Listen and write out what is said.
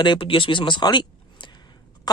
Ada input USB sama sekali.